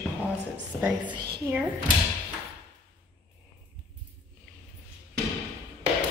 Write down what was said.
Closet space here.